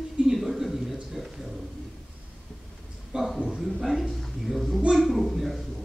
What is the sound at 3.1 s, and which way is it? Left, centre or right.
Speech, centre.